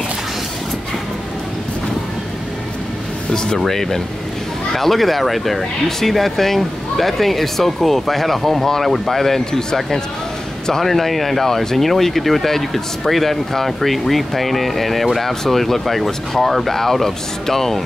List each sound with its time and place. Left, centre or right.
3.3 s music: centre
3.5 s speech: centre
10.8 s speech: centre